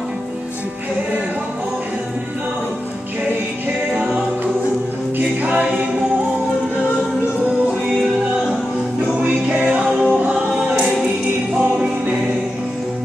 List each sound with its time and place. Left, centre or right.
3.9 s music: right
5.4 s a capella: right
9.5 s music: right